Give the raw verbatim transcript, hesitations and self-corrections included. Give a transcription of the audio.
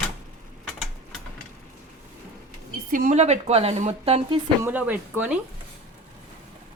ఈ సిమ్ములో పెట్టుకోవాలండి, మొత్తానికి సిమ్ములో పెట్టుకొని.